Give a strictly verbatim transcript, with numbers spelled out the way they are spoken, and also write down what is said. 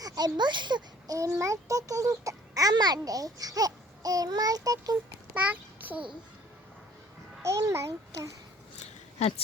এই বসু, এই মালটা কিন্তু আমাদের, এই মালটা কিন্তু পাখি, এই মালটা। আচ্ছা।